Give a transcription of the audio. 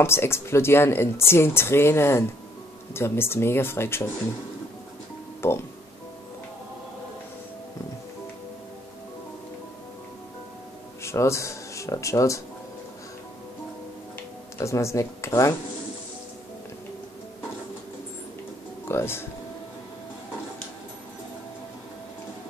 Bombs explodieren in 10 Tränen. Und wir haben Mr. Mega freigeschalten. Boom. Schaut, schaut, schaut. Dass man es nicht krank. Gut.